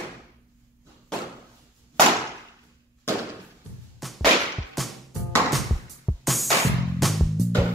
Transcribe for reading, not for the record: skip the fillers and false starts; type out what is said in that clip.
(no speech)